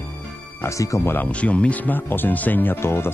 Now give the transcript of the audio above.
Así como la unción misma os enseña toda